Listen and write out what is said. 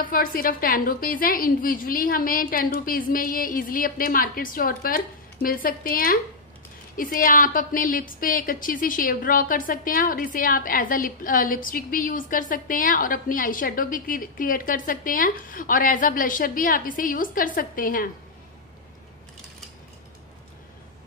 और सिर्फ 10 रुपीज़ है। इंडिविजुअली हमें 10 रुपीज़ में ये इजीली अपने मार्केट स्टोर पर मिल सकते हैं। इसे आप अपने लिप्स पे एक अच्छी सी शेप ड्रॉ कर सकते हैं और इसे आप as a lipstick भी यूज कर सकते हैं और अपनी आई शेडो भी क्रिएट कर सकते हैं और as a blusher भी आप इसे यूज कर सकते हैं।